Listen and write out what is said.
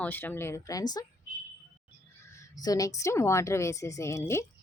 అవసరం లేదు friends. So next water వేసేసేయండి.